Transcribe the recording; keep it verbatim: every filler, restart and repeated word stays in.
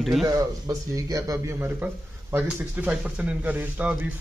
बस यही कैप है अभी हमारे पास। बाकी sixty five percent इनका रेट था अभी।